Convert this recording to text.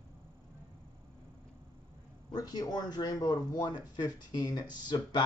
Rookie Orange Rainbow of 115, Sebastian.